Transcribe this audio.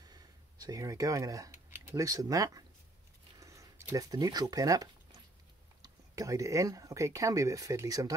So here I go, I'm going to loosen that, lift the neutral pin up, guide it in. Okay, it can be a bit fiddly sometimes.